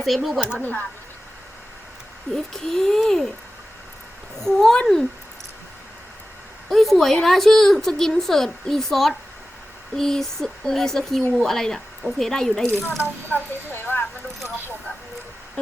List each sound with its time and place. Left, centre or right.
0.0 s a woman's voice: centre
0.6 s speech: left
2.3 s a woman's voice: centre
4.4 s speech: centre
6.7 s a woman's voice: centre
11.2 s speech: left
11.4 s speech: centre
13.0 s speech: left